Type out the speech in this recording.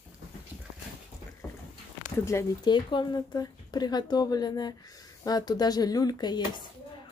Это для детей комната приготовленная. А тут даже люлька есть.